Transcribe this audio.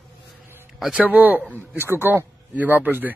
अच्छा वो इसको कहो ये वापस दे।